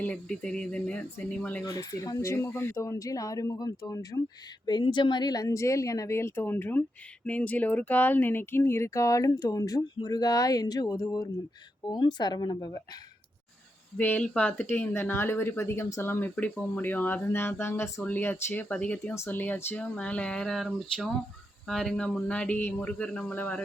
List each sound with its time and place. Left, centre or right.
0.0 s speech: centre
1.6 s a woman's voice: left
4.6 s a woman's voice: left
11.9 s speech: left
14.0 s speech: centre; by 16.1 s left
16.2 s speech: centre; by 18.0 s left
18.0 s speech: left
19.1 s speech: left